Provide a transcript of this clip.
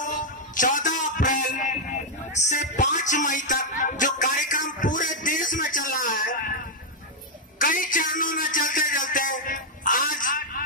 14 अप्रैल से 5 मई तक जो कार्यक्रम पूरे देश में चल रहा है, कई चरणों में चलते चलते आज।